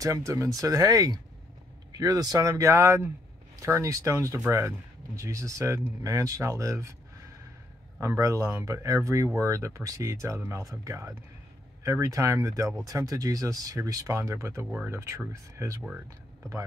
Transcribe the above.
Tempt him and said, hey, if you're the Son of God, turn these stones to bread. And Jesus said, man shall not live on bread alone, but every word that proceeds out of the mouth of God. Every time the devil tempted Jesus, he responded with the word of truth, his word, the Bible.